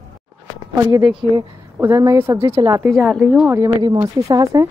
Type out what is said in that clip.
और ये देखिए उधर मैं ये सब्ज़ी चलाती जा रही हूँ और ये मेरी मौसी सास हैं।